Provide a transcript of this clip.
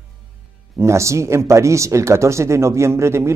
Nací en París el 14 de noviembre de